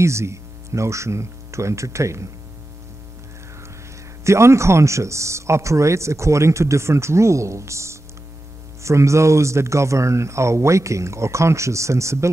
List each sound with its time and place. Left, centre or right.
0.0 s speech: right
4.2 s speech: right